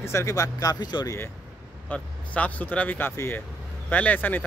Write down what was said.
सड़कें काफ़ी चौड़ी है और साफ़ सुथरा भी काफ़ी है। पहले ऐसा नहीं था।